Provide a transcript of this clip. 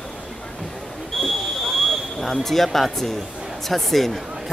男子100自7線。